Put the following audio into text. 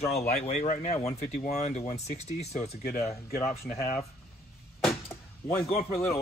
They're all lightweight right now, 151 to 160, so it's a good option to have. One going for a little